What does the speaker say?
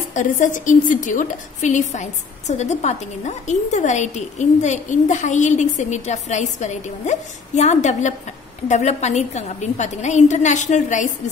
Research Institute, Philippines. So அதாவது பார்த்தீங்கன்னா இந்த வெரைட்டி, இந்த high yielding semi dwarf rice variety வந்து யார் டெவலப் பண்ணியிருக்காங்க அப்படின்னு பார்த்தீங்கன்னா இன்டர்நேஷ்னல் ரைஸ்.